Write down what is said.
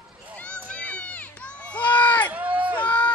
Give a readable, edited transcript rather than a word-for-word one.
Slide!